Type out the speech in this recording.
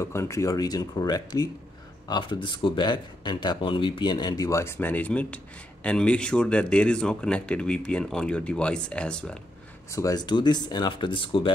Country or region correctly. After this, go back and tap on VPN and device management and make sure that there is no connected VPN on your device as well. So guys, do this, and after this go back.